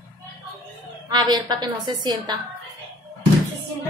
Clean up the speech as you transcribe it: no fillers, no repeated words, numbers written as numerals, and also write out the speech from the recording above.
A ver, para que no se sienta. Se sienta.